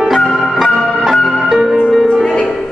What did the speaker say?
It's heavy.